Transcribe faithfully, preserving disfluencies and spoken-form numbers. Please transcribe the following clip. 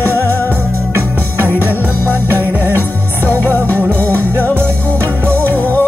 አይደለም አንድ አይነት ሰው በሙሉ እንደ መልኩ ሁሉ።